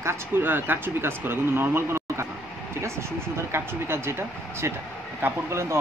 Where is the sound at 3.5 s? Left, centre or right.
Right.